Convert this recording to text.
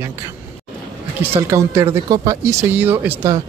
Aquí está el counter de Copa y seguido está